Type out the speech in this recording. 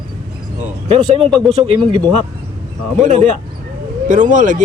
Oh. Pero sa imong pagbusog imong gibuhat. Ah, mo na diya. Pero mo lagi.